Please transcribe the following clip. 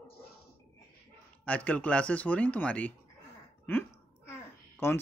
आजकल क्लासेस हो रही हैं तुम्हारी? हाँ। कौन?